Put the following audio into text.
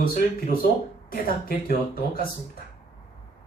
것을 비로소 깨닫게 되었던 것 같습니다.